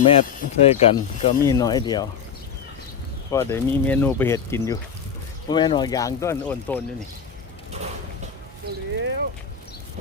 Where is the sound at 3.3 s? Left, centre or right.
Centre.